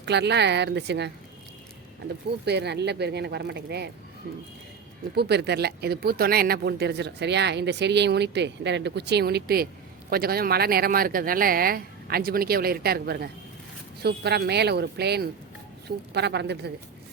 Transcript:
கலர்லாம் இருந்துச்சுங்க. அந்த பூ பேர் நல்ல பேருங்க, எனக்கு வரமாட்டேங்குதே. இந்த பூ பேர் தெரில. இது பூத்தோன்னா என்ன பூன்னு தெரிஞ்சிடும். சரியா? இந்த செடியையும் ஊனிட்டு இந்த ரெண்டு குச்சியையும் ஊனிட்டு கொஞ்சம் கொஞ்சம் மழை நேரமாக இருக்கிறதுனால 5 மணிக்கே இவ்வளோ இருட்டாக இருக்குது பாருங்கள். சூப்பராக மேலே ஒரு பிளேன் சூப்பராக பறந்துட்டு இருக்கு.